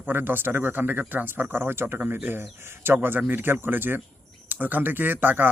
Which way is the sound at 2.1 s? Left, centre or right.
Right.